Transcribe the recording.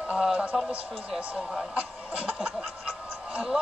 Tell Miss Fuzi I said hi. I love.